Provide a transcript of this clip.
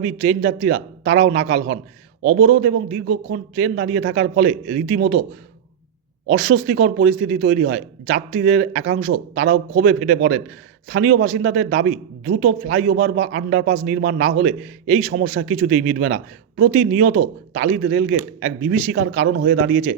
Train যাত্রীরা তারাও নাকাল হন। অবরোধ এবং দীর্ঘক্ষণ ট্রেন দাঁড়িয়ে থাকার ফলে রীতিমতো অস্বস্তিকর পরিস্থিতি তৈরি হয়। যাত্রীদের একাংশ তারাও ক্ষোভে ফেটে পড়েন। স্থানীয় বাসিন্দাদের দাবি, দ্রুত ফ্লাইওভার বা আন্ডারপাস নির্মাণ না হলে এই সমস্যা কিছুতেই মিটবে না। প্রতিনিয়ত তালিদ রেলগেট এক বিভীষিকার কারণ হয়ে দাঁড়িয়েছে।